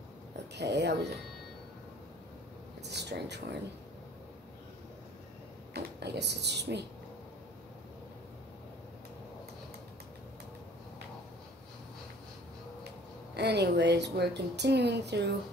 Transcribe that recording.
Okay, that's a strange horn. I guess it's just me. Anyways, we're continuing through.